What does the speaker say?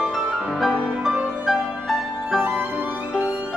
(no speech)